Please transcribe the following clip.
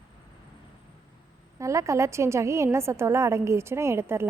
நல்லா colour change ஆகி எண்ணெய் சத்தோலாம் அடங்கிருச்சுன்னா எடுத்துடலாம்.